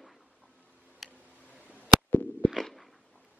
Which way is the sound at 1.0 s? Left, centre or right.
Centre.